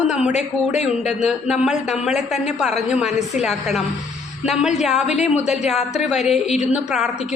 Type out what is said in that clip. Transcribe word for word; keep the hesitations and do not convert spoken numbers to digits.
നമ്മുടെ കൂടെയുണ്ടെന്ന് നമ്മൾ നമ്മളെ തന്നെ പറഞ്ഞു മനസ്സിലാക്കണം. നമ്മൾ രാവിലെ മുതൽ രാത്രി വരെ ഇരുന്ന് പ്രാർത്ഥിക്കും.